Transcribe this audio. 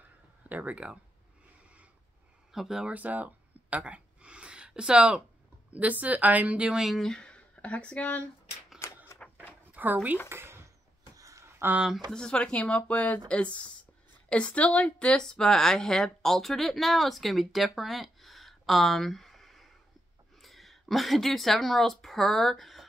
There we go. Hope that works out. Okay. So this is, I'm doing a hexagon per week. This is what I came up with. It's still like this, but I have altered it now. It's going to be different. I'm going to do 7 rows per.